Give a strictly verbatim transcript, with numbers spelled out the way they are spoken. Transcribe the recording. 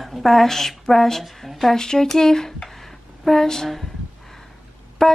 Brush, brush, brush your teeth. Brush.